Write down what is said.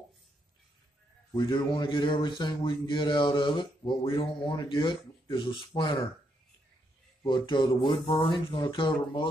We do want to get everything we can get out of it. What we don't want to get is a splinter. But the wood burning is going to cover most.